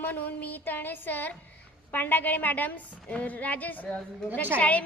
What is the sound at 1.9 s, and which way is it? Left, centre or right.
A child's voice, left.